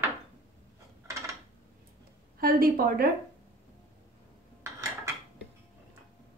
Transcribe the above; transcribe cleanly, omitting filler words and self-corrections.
हल्दी पाउडर।